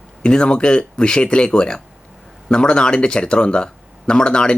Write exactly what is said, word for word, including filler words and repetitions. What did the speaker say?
ഇനി നമുക്ക് വിഷയത്തിലേക്ക് വരാം. നമ്മുടെ നാടിന്റെ ചരിത്രം എന്താ? നമ്മുടെ നാടിന്റെ